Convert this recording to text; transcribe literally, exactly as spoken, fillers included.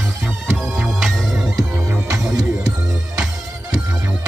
Oh yeah.